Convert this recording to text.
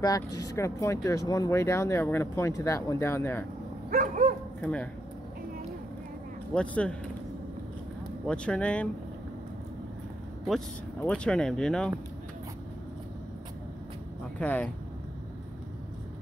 Back, just gonna point, there's one way down there. We're gonna point to that one down there. Come here. What's her name? What's her name? Do you know? Okay.